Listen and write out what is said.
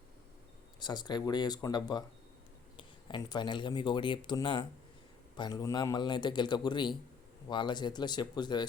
Subscribe కూడా చేసుకోండి అబ్బా. అండ్ ఫైనల్గా మీకు ఒకటి చెప్తున్నా, పనులున్న అమ్మల్ని అయితే గెలకకుర్రి, వాళ్ళ చేతిలో చెప్పు.